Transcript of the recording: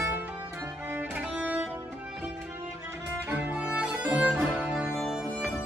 (no speech)